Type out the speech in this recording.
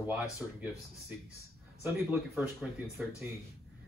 Why certain gifts cease. Some people look at 1 Corinthians 13.